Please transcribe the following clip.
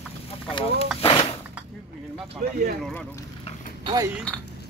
ဝဲအံၤ.